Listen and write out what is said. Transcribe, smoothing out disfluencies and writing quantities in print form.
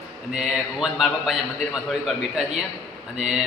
અને હું અને મારા પપ્પા અહીંયા મંદિરમાં થોડીક વાર બેઠા છીએ અને.